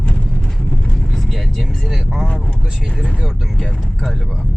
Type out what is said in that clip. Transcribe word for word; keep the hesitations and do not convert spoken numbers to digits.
Biz geleceğimiz yere, aa, orada şeyleri gördüm, geldik galiba.